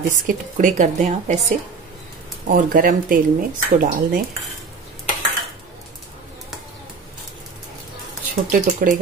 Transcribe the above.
इसके टुकड़े कर दें आप ऐसे और गरम तेल में इसको डाल दें। छोटे टुकड़े।